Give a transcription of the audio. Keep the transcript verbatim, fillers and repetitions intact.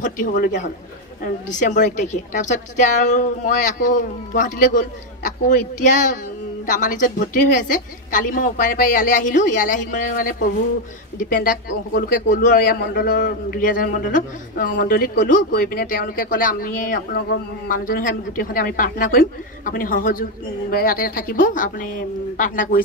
ভৰ্তি হ'বলগীয়া হ'ল ডিচেম্বৰ এক তাৰিখে। তাৰপিছত তেতিয়া আৰু মই আকৌ গুৱাহাটীলৈ গ'ল, আকৌ এতিয়া দামানিজত ভৰ্তি হৈ আছে। কালি মই উপায় নাপাই ইয়ালৈ আহিলোঁ। ইয়ালৈ আহি মানে মানে প্ৰভু দীপেন দাক সকলোকে ক'লোঁ আৰু ইয়াৰ মণ্ডলৰ দুলীয়াজান মণ্ডলৰ মণ্ডলীক ক'লোঁ, কৈ পিনে তেওঁলোকে ক'লে আমি আপোনালোকৰ মানুহজনৰ হৈ আমি গোটেইখনে আমি প্ৰাৰ্থনা কৰিম, আপুনি সহযোগ ইয়াতে থাকিব, আপুনি প্ৰাৰ্থনা কৰি।